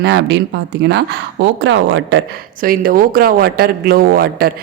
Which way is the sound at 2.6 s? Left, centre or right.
Right.